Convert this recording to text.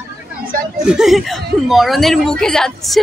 মরণের মুখে যাচ্ছে।